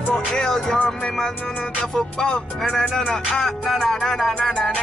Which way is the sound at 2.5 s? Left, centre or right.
Centre.